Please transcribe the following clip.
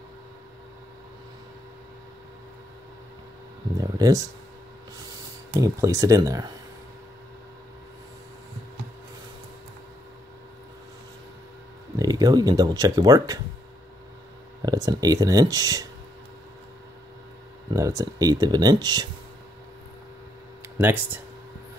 And there it is. You can place it in there. There you go. You can double check your work. That it's an eighth of an inch. And that it's an eighth of an inch. Next,